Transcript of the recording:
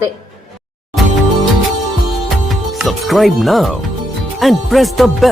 Subscribe now and press the bell.